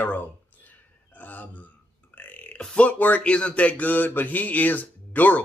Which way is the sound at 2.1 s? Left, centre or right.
Left.